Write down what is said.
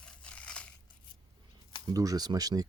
Дуже смачний.